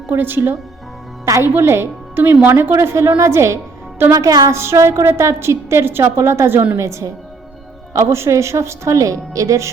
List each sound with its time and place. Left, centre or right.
0.1 s a woman's voice: right
2.1 s a woman's voice: right
6.7 s a woman's voice: right